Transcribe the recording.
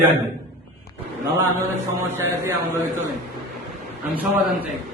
জানি। বাবা, আমি অনেক সমস্যায় আছি, আমার লগে চলেন, আমি সমাধান চাই।